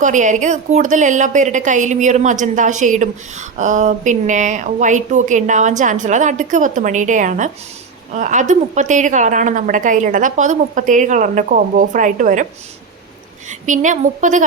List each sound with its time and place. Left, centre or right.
0.0 s a woman's voice: right
13.5 s a woman's voice: right